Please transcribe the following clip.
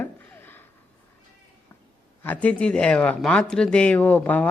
అతిథి దేవ మాతృదేవో భవ.